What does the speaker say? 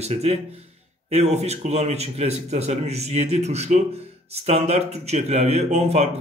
Seti. Ev ofis kullanımı için klasik tasarım, 107 tuşlu standart Türkçe klavye, 10 farklı.